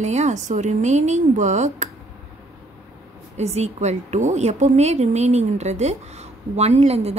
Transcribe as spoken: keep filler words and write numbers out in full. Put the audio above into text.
இல்லையா? So remaining work is equal to, எப்போவுமே ரிமைனிங்ன்றது ஒன்லேருந்து.